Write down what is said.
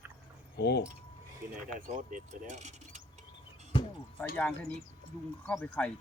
โอ้ ที่ไหนได้ซอสเด็ดไปแล้ว สายยางแค่นี้ยุงเข้าไปไข่